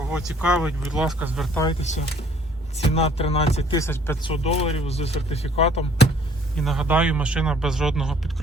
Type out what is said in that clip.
Кого цікавить, будь ласка, звертайтеся. Ціна 13 500 доларів з сертифікатом. І нагадаю, машина без жодного підкрасу.